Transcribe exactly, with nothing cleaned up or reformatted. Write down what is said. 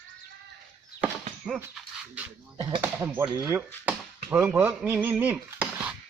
บ่หลิว เพิงเพิงนิ่มนิ่มนิ่ม